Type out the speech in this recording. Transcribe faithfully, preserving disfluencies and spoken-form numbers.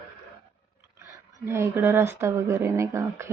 आणि इकडं रस्ता वगैरे नाही का.